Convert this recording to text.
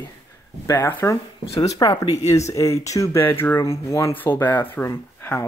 Bathroom. So this property is a 2-bedroom, 1 full bathroom house.